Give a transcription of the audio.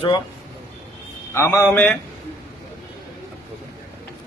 છો. આમાં અમે